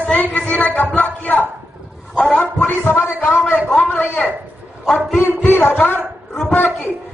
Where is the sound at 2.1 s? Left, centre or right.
Left.